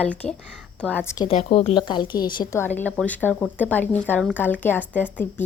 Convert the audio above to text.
কালকে। তো আজকে দেখো ওগুলো কালকে এসে তো আর এগুলো পরিষ্কার করতে পারিনি, কারণ কালকে আস্তে আস্তে।